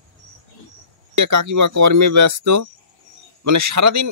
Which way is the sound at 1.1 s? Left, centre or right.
Right.